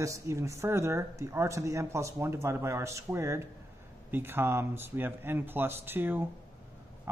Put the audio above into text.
This even further, the r to the n plus 1 divided by r squared becomes, we have n plus 2.